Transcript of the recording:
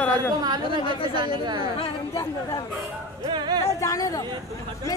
मालूम है कैसे जाने का है। जाने दो।